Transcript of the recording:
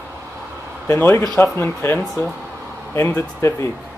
Der neu geschaffenen Grenze endet der Weg.